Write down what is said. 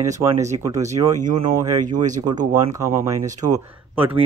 1 is equal to 0. You know here u is equal to 1 comma minus 2, but we